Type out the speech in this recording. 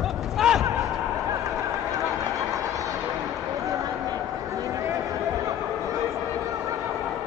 What do you have next?